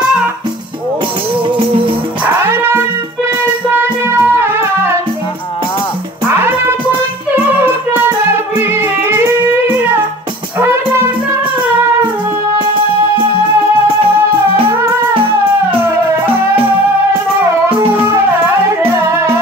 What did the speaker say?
Ana mpinzani wake, anaposhuka nabia.